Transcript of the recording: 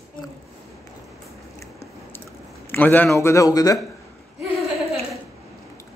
ওই দেন ওকে দে, ওকে দে।